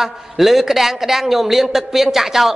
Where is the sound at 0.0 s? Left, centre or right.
Centre.